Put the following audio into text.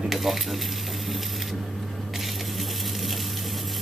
The bottom.